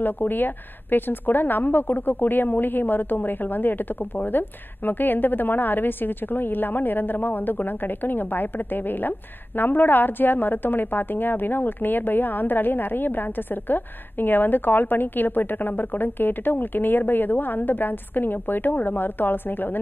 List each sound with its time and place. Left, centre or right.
0.0 s a woman's voice: left